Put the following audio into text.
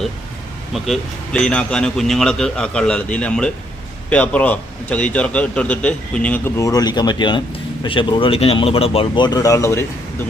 നമുക്ക് ക്ലീൻ ആക്കാനും കുഞ്ഞുങ്ങളൊക്കെ ആക്കാനുള്ള ഇതിൽ നമ്മൾ പേപ്പറോ ചകിരിച്ചോറൊക്കെ ഇട്ടെടുത്തിട്ട് കുഞ്ഞുങ്ങൾക്ക് ബ്രൂഡ് ഒളിക്കാൻ പറ്റിയാണ്. പക്ഷേ ബ്രൂഡ് ഒളിക്കാൻ നമ്മളിവിടെ ബൾബ് ഓർഡർ ഇടാനുള്ള ഒരു ഇതും.